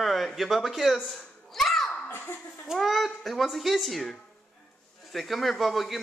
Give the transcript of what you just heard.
All right, give Bubba a kiss. No! What? He wants to kiss you. Say, come here, Bubba, give